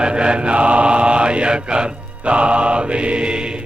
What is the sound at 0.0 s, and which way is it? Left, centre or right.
Mantra, right.